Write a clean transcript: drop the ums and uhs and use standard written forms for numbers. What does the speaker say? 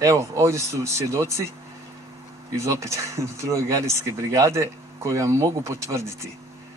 Evo, ovdje su svjedoci iz opet druge gardijske brigade koji vam mogu potvrditi.